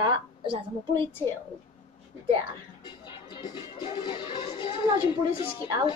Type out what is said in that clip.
Zezamo policiju. Da. Sad nađem policijski auto.